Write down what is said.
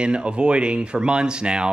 Avoiding for months now.